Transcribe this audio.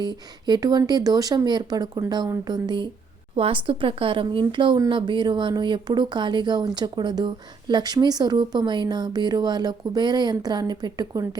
ఎటువంటి దోషం ఏర్పడకుండా ఉంటుంది. వాస్తు ప్రకారం ఇంట్లో ఉన్న బీరువాను ఎప్పుడూ ఖాళీగా ఉంచకూడదు. లక్ష్మీ స్వరూపమైన బీరువాలో కుబేర యంత్రాన్ని పెట్టుకుంటే.